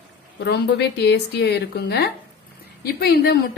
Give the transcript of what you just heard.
ரொம்பவே டேஸ்டியா இருக்குங்க. இப்போ இந்த முட்டை